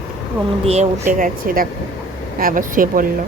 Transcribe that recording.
ঘুম দিয়ে উঠে গেছে দেখো, আবার শুয়ে পড়লো।